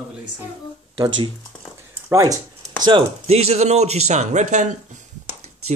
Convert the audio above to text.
Dodgy. Right, so these are the notes you sang. Red pen.